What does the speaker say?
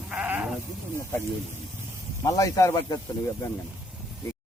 మళ్ళీ ఈసారి పట్టుకొస్తాను నువ్వు ఎప్పుడైనా కానీ.